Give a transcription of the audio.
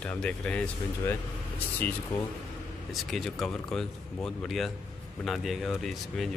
आप देख रहे हैं इसमें जो है इस चीज़ को, इसके जो कवर को बहुत बढ़िया बना दिया गया और इसमें।